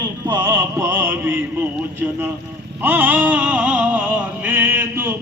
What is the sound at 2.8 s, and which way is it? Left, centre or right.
Music, right.